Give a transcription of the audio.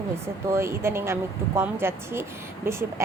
হয়েছে। তো ইদানিং আমি একটু কম যাচ্ছি, বেশি।